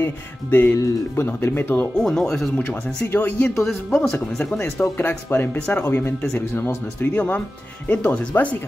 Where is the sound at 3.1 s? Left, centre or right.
Left.